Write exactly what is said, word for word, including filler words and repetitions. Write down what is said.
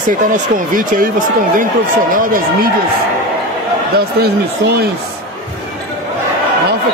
Aceitar nosso convite aí, você que é um grande profissional das mídias, das transmissões. Rafa.